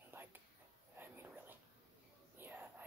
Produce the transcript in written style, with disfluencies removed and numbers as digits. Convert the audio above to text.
Like, I mean, really. Yeah,